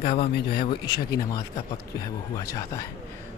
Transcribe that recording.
काबा में जो है वो ईशा की नमाज़ का वक्त जो है वो हुआ चाहता है।